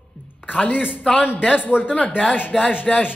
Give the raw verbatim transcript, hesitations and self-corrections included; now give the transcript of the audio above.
Khalistan dash बोलते ना, dash dash dash.